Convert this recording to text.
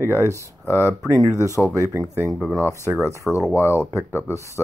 Hey guys, pretty new to this whole vaping thing, but been off cigarettes for a little while. I picked up this